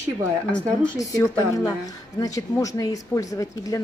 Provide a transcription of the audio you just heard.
Пищевая, а снаружи Все поняла. Значит, можно использовать и для